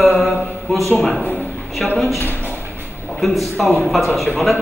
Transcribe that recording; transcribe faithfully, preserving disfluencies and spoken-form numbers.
consume. Și atunci, când stau în fața șevaletului,